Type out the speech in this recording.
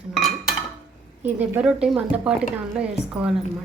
ఈ దిబ్బ రొట్టి మందపాటి దానిలో వేసుకోవాలన్నమాట.